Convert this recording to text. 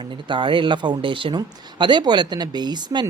മണ്ണിന് താഴെയുള്ള ഫൗണ്ടേഷനും അതേപോലെ തന്നെ ബേസ്മെൻറ്റ്.